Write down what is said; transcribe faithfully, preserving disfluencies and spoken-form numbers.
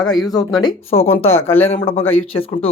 బాగా యూజ్ అవుతుందండి. సో కొంత కళ్యాణ మండపంగా యూజ్ చేసుకుంటూ.